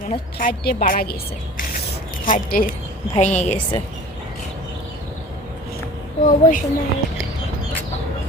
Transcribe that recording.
মানে ফাটে বাড়া গেছে, ফাটে ভেঙে গেছে।